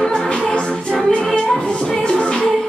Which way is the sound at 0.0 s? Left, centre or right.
Left.